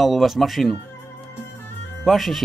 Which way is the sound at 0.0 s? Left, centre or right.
Centre.